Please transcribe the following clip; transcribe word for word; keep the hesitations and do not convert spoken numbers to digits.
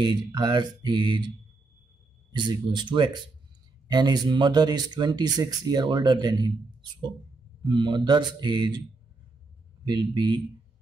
Age, R's age is equals to X, and his mother is twenty-six year older than him. So mother's age will be.